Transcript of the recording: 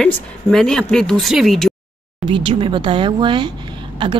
Friends, मैंने अपने दूसरे वीडियो में बताया हुआ है। अगर।